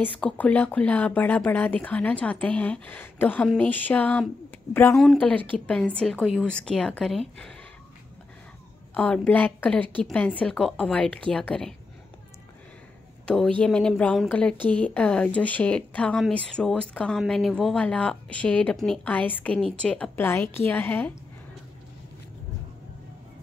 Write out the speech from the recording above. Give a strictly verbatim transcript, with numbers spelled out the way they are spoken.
इसको खुला खुला बड़ा बड़ा दिखाना चाहते हैं तो हमेशा ब्राउन कलर की पेंसिल को यूज़ किया करें और ब्लैक कलर की पेंसिल को अवॉइड किया करें। तो ये मैंने ब्राउन कलर की जो शेड था मिस रोज़ का, मैंने वो वाला शेड अपनी आइज़ के नीचे अप्लाई किया है।